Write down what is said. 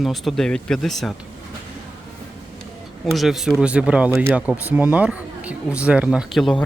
99,50. Уже всю розібрали Якобс Монарх у зернах кілограм.